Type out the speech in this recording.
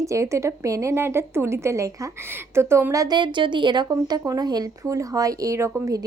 যেহেতু এটা পেনে না, এটা তুলিতে লেখা। তো তোমাদের যদি এরকমটা কোনো হেল্পফুল হয় এই রকম ভিডিও।